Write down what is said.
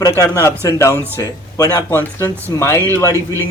પ્રકારના ups and downs છે, પણ આ કોન્સ્ટન્ટ સ્માઇલ વાળી ફિલિંગ.